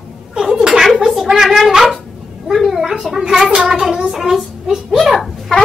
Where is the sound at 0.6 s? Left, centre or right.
Centre.